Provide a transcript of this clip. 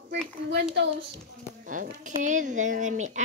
Windows. Okay, then let me.